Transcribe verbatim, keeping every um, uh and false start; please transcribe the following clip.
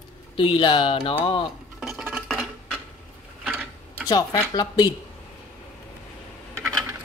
Tuy là nó cho phép lắp pin.